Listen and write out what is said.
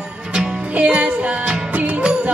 Jij staat niet.